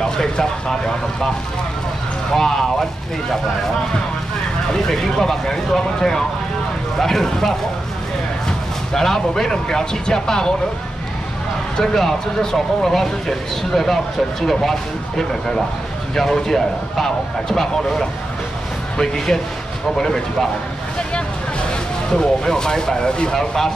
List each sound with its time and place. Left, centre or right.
0.0 s speech: centre
2.3 s speech: centre
4.7 s speech: centre
11.8 s speech: centre
22.1 s speech: centre
23.3 s speech: centre